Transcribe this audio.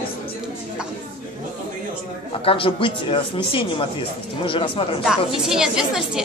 А как же быть с несением ответственности? Мы же рассматриваем Да, несение ответственности.